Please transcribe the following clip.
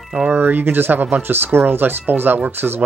Or you can just have a bunch of squirrels, I suppose that works as well.